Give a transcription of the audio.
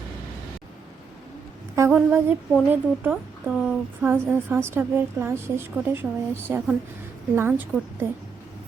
এখন বাজে 1:45। তো ফার্স্ট হাফের ক্লাস শেষ করে সবাই এসছে এখন লাঞ্চ করতে।